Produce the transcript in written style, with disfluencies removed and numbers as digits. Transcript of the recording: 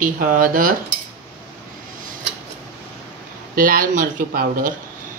હળદર, લાલ મરચું પાવડર.